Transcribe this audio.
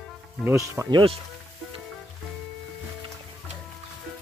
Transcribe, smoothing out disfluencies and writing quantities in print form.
Nyus, Pak Nyus.